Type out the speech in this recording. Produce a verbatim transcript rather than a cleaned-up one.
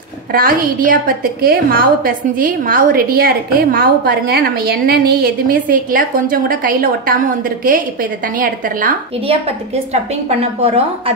ராகி இடியாப்பத்துக்கு மாவு பிசைஞ்சு மாவு ரெடியாக இருக்குது. மாவு பாருங்கள், நம்ம எண்ணெய் நெய் எதுவுமே சேர்க்கல, கொஞ்சம் கூட கையில் ஒட்டாமல் வந்திருக்கு. இப்போ இதை தனியாக எடுத்துடலாம். இடியாப்பத்துக்கு ஸ்டஃபிங் பண்ண போகிறோம்.